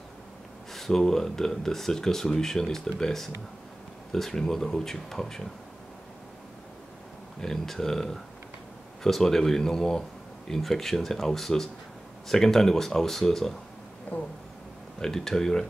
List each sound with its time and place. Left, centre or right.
0.7 s speech: centre
7.3 s speech: centre
15.0 s speech: centre